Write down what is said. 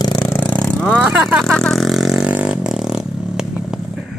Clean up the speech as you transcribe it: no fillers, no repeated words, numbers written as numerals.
Oh.